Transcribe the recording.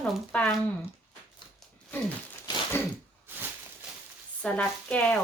นมปัง สลัดแก้ว